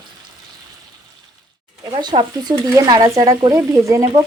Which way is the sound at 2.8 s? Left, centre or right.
Right.